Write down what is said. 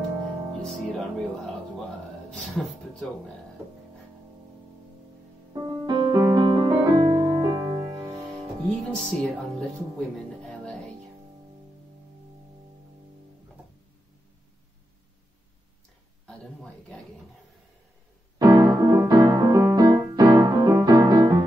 You see it on Real Housewives of Potomac. You even see it on Little Women LA. I don't know why you're gagging.